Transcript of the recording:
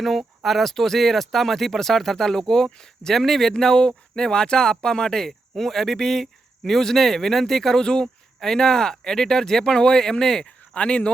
આ રસ્તો છે, એ રસ્તામાંથી પસાર થતા લોકો જેમની વેદનાઓને વાચા આપવા માટે હું એબીપી ન્યૂઝને વિનંતી કરું છું. એના એડિટર જે પણ હોય એમને આની.